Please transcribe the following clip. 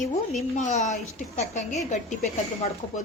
ನೀವು ನಿಮ್ಮ ಇಷ್ಟಕ್ಕೆ ತಕ್ಕಂಗೆ ಗಟ್ಟಿ ಬೇಕಾದರೂ ಮಾಡ್ಕೋಬೋದು.